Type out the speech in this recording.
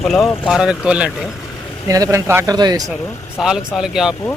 పారారికి తోలినట్టే. నేనైతే ఫ్రెండ్ ట్రాక్టర్తో తీస్తారు. సాలుకు సాలు గ్యాప్.